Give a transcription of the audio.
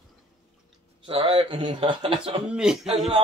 It's alright. It's me.